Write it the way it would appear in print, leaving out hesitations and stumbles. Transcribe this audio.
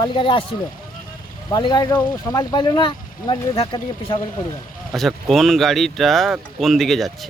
বালি গাড়ি আসছিল, বালি গাড়িটা ও সামাল পাইল না, মারি ধাক্কা দিয়ে পিছা করে পড়ে গেল। আচ্ছা, কোন গাড়িটা কোন দিকে যাচ্ছে?